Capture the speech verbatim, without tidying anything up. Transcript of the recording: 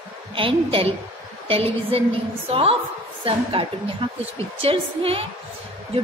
And television names of some cartoon. यहाँ कुछ pictures हैं जो।